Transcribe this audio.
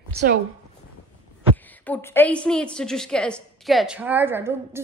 So, but Ace needs to just get a charger.